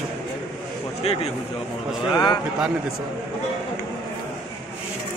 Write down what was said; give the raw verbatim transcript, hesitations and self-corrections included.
ପଛକେ ଟିକେ ହଉଛ। ଫିତା ନି ଦିଶ।